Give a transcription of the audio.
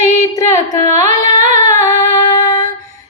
ಚೈತ್ರಕಾಲ.